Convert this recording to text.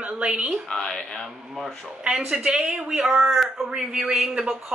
Lainey. I am Marshall. And today we are reviewing the book